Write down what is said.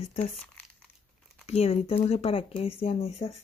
Estas piedritas, no sé para qué sean esas.